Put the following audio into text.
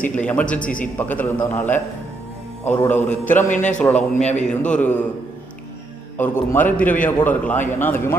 சீட்டில் emergency seat பக்கத்தில் இருந்ததுனால அவரோட ஒரு திறமைன்னே சொல்லலாம். உண்மையாகவே இது வந்து அவருக்கு ஒரு மறுபிறவியாக கூட இருக்கலாம். ஏன்னா அந்த விமான